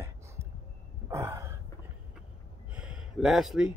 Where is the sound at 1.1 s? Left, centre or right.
Centre.